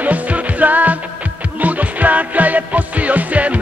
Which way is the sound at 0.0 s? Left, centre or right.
Right.